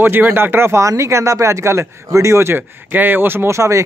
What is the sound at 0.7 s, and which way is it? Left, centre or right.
Speech, right.